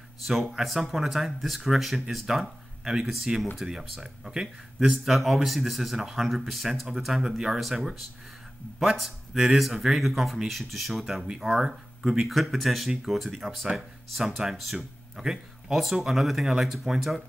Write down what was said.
So at some point in time, this correction is done and we could see a move to the upside. Okay, this obviously this isn't 100% of the time that the RSI works, but it is a very good confirmation to show that we could potentially go to the upside sometime soon. Okay. Also, another thing I like to point out